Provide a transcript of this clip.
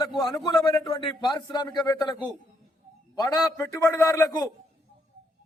అనుకూలమైనటువంటి పారిశ్రామికవేత్తలకు, బడా పెట్టుబడిదారులకు.